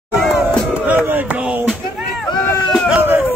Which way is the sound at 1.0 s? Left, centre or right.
Right.